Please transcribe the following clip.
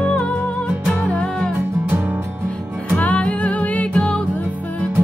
Better. The higher we go, the further.